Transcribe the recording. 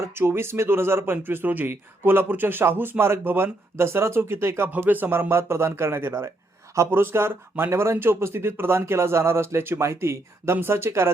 24 मे 2025 रोजी कोल्हापूरच्या शाहू स्मारक भवन, दसरा चौक इथं एका भव्य समारंभात प्रदान करण्यात येणार आहे. हा पुरस्कार मान्यवरांच्या उपस्थितीत प्रदान केला जाणार असल्याची माहिती दमसाचे.